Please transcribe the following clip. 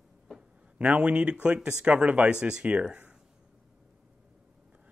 Now we need to click Discover Devices here.